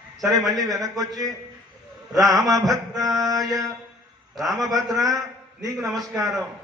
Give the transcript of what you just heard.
సరే మళ్ళీ వెనక్కి వచ్చి రామభద్రాయ, రామభద్ర నీకు నమస్కారం.